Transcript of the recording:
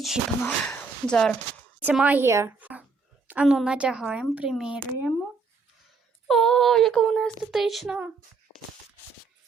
Чіпимо. Зараз. Це магія. Ану, надягаємо, примірюємо. О, яка вона естетична.